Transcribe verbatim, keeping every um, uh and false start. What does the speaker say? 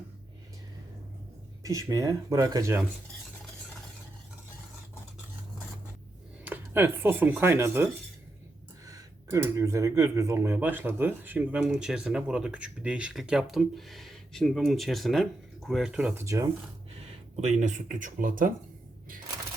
Pişmeye bırakacağım. Evet, sosum kaynadı. Görüldüğü üzere göz göz olmaya başladı. Şimdi ben bunun içerisine, burada küçük bir değişiklik yaptım. Şimdi ben bunun içerisine kuvertür atacağım. Bu da yine sütlü çikolata.